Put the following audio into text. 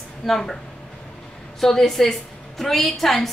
Number. So this is 3 times